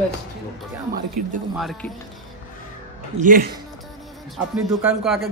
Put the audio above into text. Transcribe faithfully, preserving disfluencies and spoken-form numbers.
क्या मार्केट देखो, मार्केट। ये अपनी दुकान को आके।